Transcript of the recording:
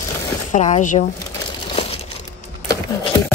Frágil. Aqui.